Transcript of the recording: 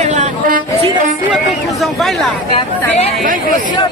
Tira a sua conclusão, vai lá. Vai ver.